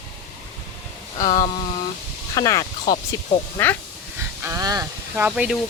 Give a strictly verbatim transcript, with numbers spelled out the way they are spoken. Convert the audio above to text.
ขนาดขอบ สิบหก นะ อ่า เราไปดู